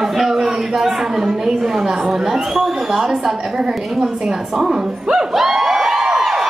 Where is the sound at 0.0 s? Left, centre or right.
Centre.